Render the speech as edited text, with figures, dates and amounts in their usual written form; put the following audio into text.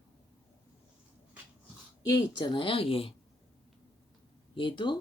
얘 있잖아요. 얘도.